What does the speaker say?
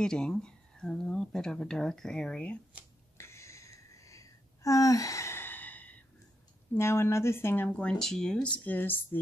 A little bit of a darker area. Now another thing I'm going to use is